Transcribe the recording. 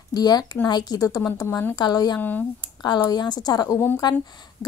Dia naik gitu teman-teman. Kalau yang secara umum kan.